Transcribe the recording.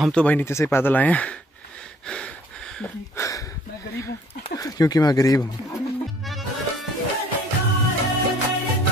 हम तो भाई नीचे से ही पैदल आए हैं क्योंकि मैं गरीब हूँ।